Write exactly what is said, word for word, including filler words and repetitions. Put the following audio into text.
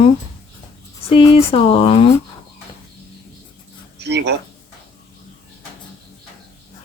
สี่สอง สี่หก